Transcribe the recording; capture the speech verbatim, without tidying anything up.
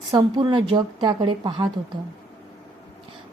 संपूर्ण जग त्याकडे पाहत होतं.